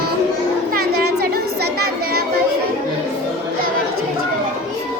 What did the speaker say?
तांदळाचा डोसा तांदळापासून, गवारीची भाजी गवारीपासून.